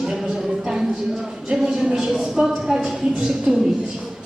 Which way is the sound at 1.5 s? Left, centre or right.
Right.